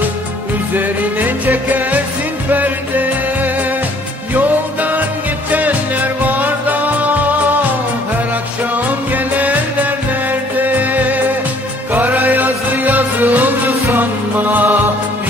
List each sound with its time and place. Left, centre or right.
0.7 s music: right
8.7 s music: right